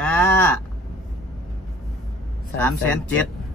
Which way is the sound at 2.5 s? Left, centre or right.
Centre.